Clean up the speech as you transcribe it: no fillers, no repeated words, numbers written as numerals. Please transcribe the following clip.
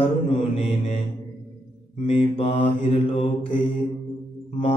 දරුණු වුණේ නෑ. මේ බාහිර ලෝකයේ.